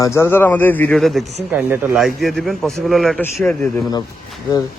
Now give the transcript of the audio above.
যারা যারা আমাদের ভিডিওটা দেখতেছেন, কাইন্ডলি একটা লাইক দিয়ে দিবেন, পসিবল হলে একটা শেয়ার দিয়ে দেবেন। আপনাদের।